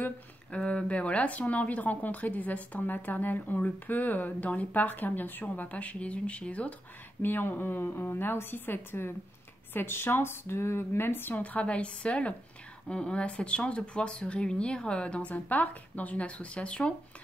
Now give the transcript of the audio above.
Ben voilà, si on a envie de rencontrer des assistantes maternelles, on le peut dans les parcs, hein, bien sûr, on ne va pas chez les unes, chez les autres, mais on a aussi cette chance de, même si on travaille seul, on a cette chance de pouvoir se réunir dans un parc, dans une association.